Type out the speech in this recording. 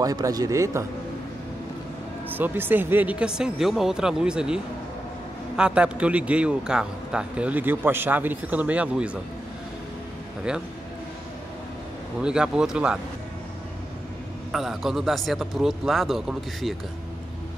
Corre pra direita. Só observei ali que acendeu uma outra luz ali. Ah, tá, é porque eu liguei o carro. Tá, eu liguei o pós-chave, ele fica no meia luz, ó. Tá vendo? Vamos ligar pro outro lado. Olha lá, quando dá seta pro outro lado, ó, como que fica?